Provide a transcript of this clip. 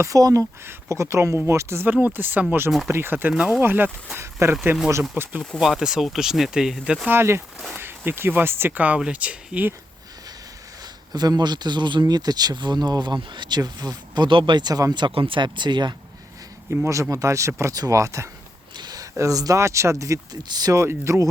Телефону, по котрому ви можете звернутися, можемо приїхати на огляд, перед тим можемо поспілкуватися, уточнити деталі, які вас цікавлять, і ви можете зрозуміти, чи воно вам, чи подобається вам ця концепція, і можемо далі працювати. Здача другої.